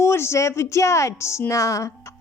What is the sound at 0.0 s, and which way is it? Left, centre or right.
Speech, left.